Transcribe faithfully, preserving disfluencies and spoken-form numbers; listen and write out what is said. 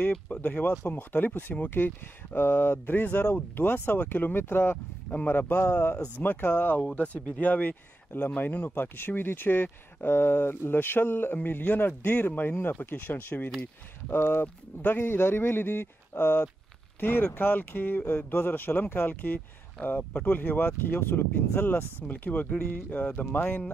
د هیواد په مختلفو سیمو کې درې زره او دوه سوه کیلومتره مربع ځمکه او داسې بیدیاوې له ماینونو پاکې شوې دي چې له شل میلیونه ډیر ماینونه پکې شنډ شوي دي. دغې ادارې ویلي دي تیر کال کې دوه زره شلم کال کې په ټول هیواد کې یو سل او پنځلس ملکي وګړي د ماین.